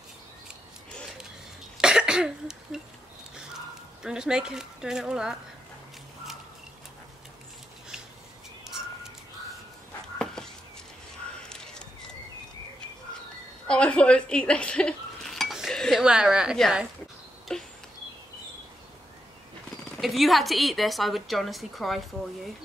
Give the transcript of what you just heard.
I'm just doing it all up. Oh, I thought it was eat this. Is it wear it? Okay. Yeah. If you had to eat this, I would honestly cry for you.